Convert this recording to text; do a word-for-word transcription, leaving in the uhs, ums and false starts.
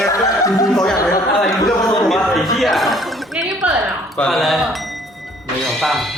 สองอย่างเลย อะไรเรื่องของวะไอ้เหี้ย งั้นนี่เปิดเหรอ เปิดเลย หนึ่งสองสาม